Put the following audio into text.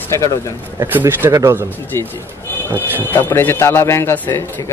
টাকা ডজন। 120 টাকা ডজন। জি জি। আচ্ছা। তারপরে এই যে তালা ব্যাংক আছে, ঠিক।